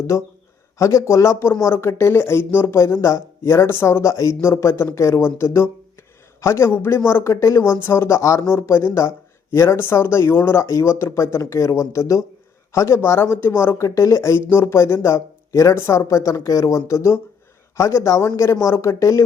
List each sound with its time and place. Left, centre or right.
0.1 s speech: left
13.8 s speech: left